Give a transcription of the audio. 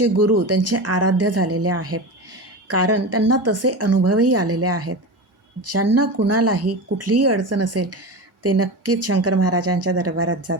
गुरु त्यांचे आराध्य झालेले आहेत, कारण त्यांना तसे अनुभवही आलेले आहेत. ज्यांना कुणालाही कुठलीही अडचण असेल ते नक्कीच शंकर महाराजांच्या दरबारात जातात.